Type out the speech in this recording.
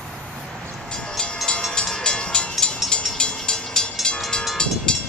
(no speech)